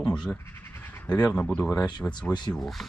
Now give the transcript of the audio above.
Уже, наверное, буду выращивать свой севок.